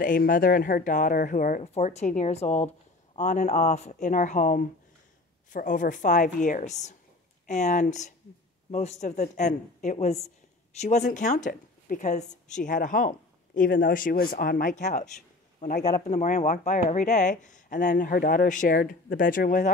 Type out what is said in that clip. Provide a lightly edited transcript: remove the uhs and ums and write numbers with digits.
A mother and her daughter who are 14 years old, on and off in our home for over 5 years. And she wasn't counted because she had a home, even though she was on my couch. When I got up in the morning, I walked by her every day, and then her daughter shared the bedroom with